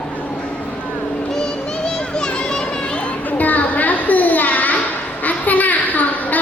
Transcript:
ดอกมะเขือ ลักษณะของด